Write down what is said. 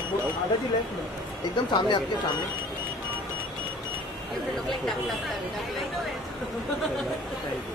आधा जी लेफ्ट में। एकदम सामने, आपके सामने। You look like duck, duck, duck, duck, like.